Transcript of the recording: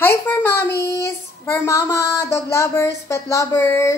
Hi for mommies, for mama, dog lovers, pet lovers.